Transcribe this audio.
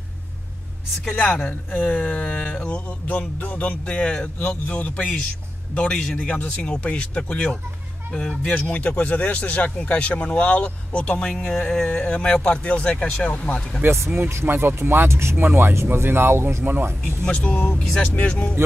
Se calhar, de onde é, do país de origem, digamos assim, ou o país que te acolheu, vês muita coisa destas, já com caixa manual, ou também a maior parte deles é caixa automática? Vê-se muitos mais automáticos que manuais, mas ainda há alguns manuais. Mas tu quiseste mesmo?